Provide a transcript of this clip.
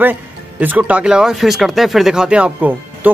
इसको टाके लगा के फिक्स करते हैं, फिर दिखाते हैं आपको। तो।